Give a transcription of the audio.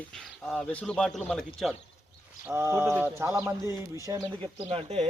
వెసులుబాటులు మనకి ఇచ్చాడు. చాలామంది విషయం ఎందుకు చెప్తున్నా అంటే.